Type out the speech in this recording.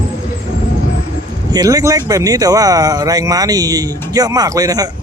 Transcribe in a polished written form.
เห็นเล็กๆแบบนี้แต่ว่าแรงม้านี่เยอะมากเลยนะฮะ